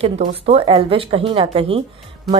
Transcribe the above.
लेकिन दोस्तों एल्विश कहीं ना कहीं।